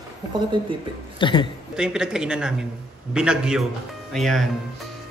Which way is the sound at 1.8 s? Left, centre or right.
Centre.